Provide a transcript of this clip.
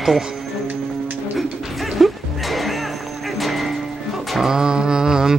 On.